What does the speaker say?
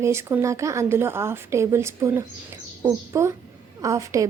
వేసుకున్నాక అందులో half table spoon ఉప్పు, హాఫ్.